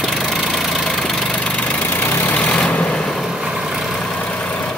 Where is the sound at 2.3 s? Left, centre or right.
Left.